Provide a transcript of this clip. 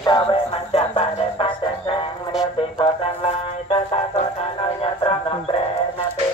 វេមញ្ចបរិបច្ចៈមនាភិក្ខុទាំងឡាយតថាគតអនុញ្ញាត្រក្នុងព្រះ។